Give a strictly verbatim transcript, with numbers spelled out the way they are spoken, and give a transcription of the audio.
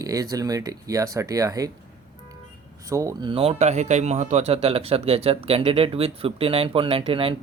Age limit यासाठी आहे. So note आहे काही महत्त्वाच्या, त्या लक्षात घ्यायच्यात. Candidate with fifty nine point ninety nine.